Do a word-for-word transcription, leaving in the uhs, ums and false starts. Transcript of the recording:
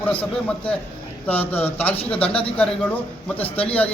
ಪುರಸಭೆ ಮತ್ತು ತಾಲ್ಶೀಲ ದಂಡಾಧಿಕಾರಿಗಳು ಮತ್ತು ಸ್ಥಳೀಯ.